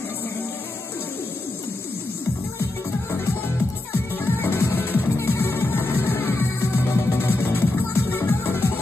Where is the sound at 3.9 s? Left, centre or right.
Left.